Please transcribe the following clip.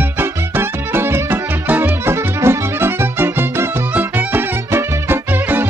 (no speech)